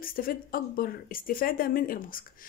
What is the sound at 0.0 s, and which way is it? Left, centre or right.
Speech, left.